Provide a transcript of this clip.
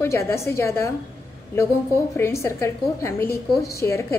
ज़्यादा से ज़्यादा लोगों को, फ्रेंड सर्कल को, फैमिली को शेयर करें।